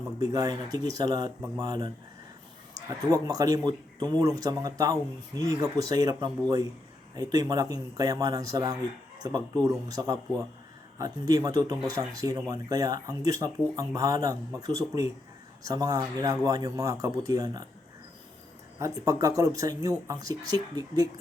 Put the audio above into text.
Magbigayan at higit sa lahat magmahalan. At huwag makalimot tumulong sa mga taong hinihigapos sa hirap ng buhay. Ito'y malaking kayamanan sa langit sa pagtulong sa kapwa at hindi matutumbasan sino man. Kaya ang Diyos na po ang bahalang magsusukli sa mga ginagawa niyong mga kabutihan at ipagkakaloob sa inyo ang siksik, dikdik.